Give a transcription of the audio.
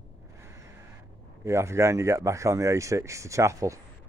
You have again, you get back on the A6 to Chapel.